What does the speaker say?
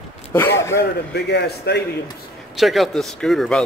A lot better than big ass stadiums. Check out this scooter, by